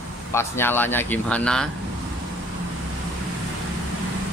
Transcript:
Pas nyalanya gimana.